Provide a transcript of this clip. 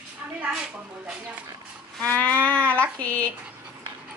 啊，你人会讲无知影。啊，Lucky。